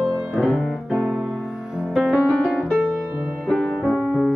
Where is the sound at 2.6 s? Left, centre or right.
Centre.